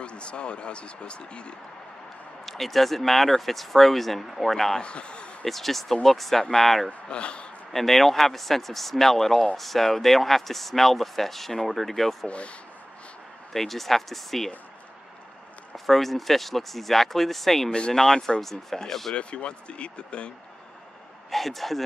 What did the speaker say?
Frozen solid, how's he supposed to eat it? It doesn't matter if it's frozen or not. It's just the looks that matter. And they don't have a sense of smell at all, so they don't have to smell the fish in order to go for it. They just have to see it. A frozen fish looks exactly the same as a non-frozen fish. Yeah, but if he wants to eat the thing. It doesn't.